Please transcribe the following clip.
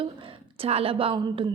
చాలా బాగుంటుంది.